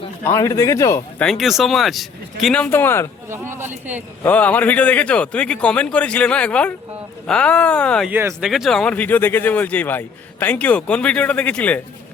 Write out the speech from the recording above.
আমার ভিডিও দেখেছো? Thank you so much. কি নাম তোমার? রহমত আলী শেখ। ও, আমার ভিডিও দেখেছো? তুমি কি কমেন্ট করেছিলে না একবার? হ্যাঁ, ইয়েস, দেখেছো, আমার ভিডিও দেখেছে বলছে এই ভাই। Thank you. কোন ভিডিওটা দেখেছিলে?